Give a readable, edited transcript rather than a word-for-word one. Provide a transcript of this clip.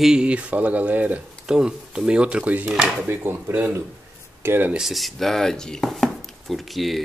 E fala galera, então também outra coisinha que eu acabei comprando, que era necessidade, porque